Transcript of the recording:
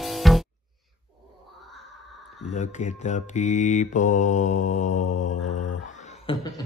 Look at the people.